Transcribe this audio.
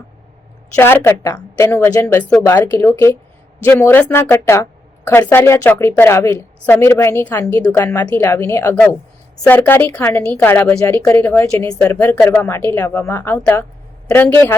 ચાર કટ્ટા, તેનું વજન 212 કિલો કે જે મોરસના કટ્ટા ખરસાલિયા ચોકડી પર આવેલ સમીરભાઈની ખાનગી દુકાનમાંથી લાવીને અગાઉ સરકારી ખાંડની કાળાબજારી કરેલ હોય, જેને સરભર કરવા માટે લાવવામાં આવતા રંગે હાથ.